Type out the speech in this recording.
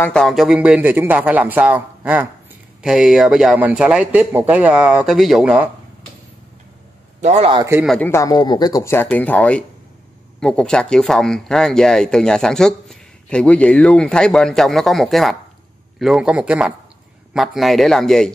An toàn cho viên pin thì chúng ta phải làm sao ha? Thì bây giờ mình sẽ lấy tiếp một cái ví dụ nữa. Đó là khi mà chúng ta mua một cái cục sạc điện thoại, một cục sạc dự phòng ha, về từ nhà sản xuất, thì quý vị luôn thấy bên trong nó có một cái mạch, luôn có một cái mạch. Mạch này để làm gì?